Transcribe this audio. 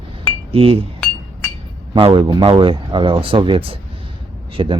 I mały, bo mały, ale osowiec 7